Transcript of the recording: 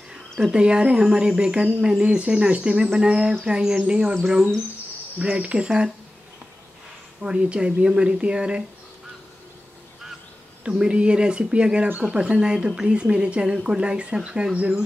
तो तैयार है हमारे बेकन। मैंने इसे नाश्ते में बनाया है फ्राई अंडे और ब्राउन ब्रेड के साथ। और ये चाय भी हमारी तैयार है। तो मेरी ये रेसिपी अगर आपको पसंद आए तो प्लीज़ मेरे चैनल को लाइक सब्सक्राइब ज़रूर।